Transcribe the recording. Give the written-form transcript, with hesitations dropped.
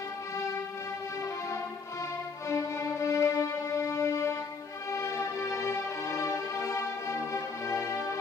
(no speech)